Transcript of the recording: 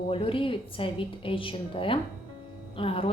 Кольорі. Це від H&M.